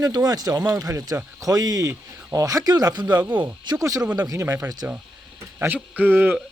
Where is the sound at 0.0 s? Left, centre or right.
Right.